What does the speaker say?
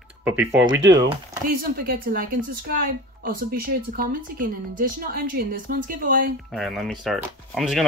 But before we do, please don't forget to like and subscribe. Also be sure to comment to gain an additional entry in this month's giveaway. All right, let me start. I'm just gonna